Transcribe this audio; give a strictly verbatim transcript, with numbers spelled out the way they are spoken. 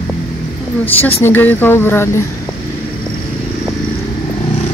Вот сейчас снеговика убрали.